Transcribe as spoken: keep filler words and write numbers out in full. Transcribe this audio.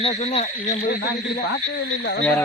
சொன்னேன் இவன். பார்க்கவே இல்லை.